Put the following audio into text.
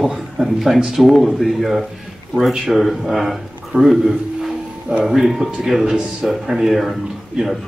And thanks to all of the Roadshow crew who've really put together this premiere and, you know,